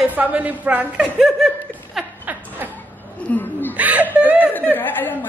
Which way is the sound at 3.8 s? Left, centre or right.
Centre.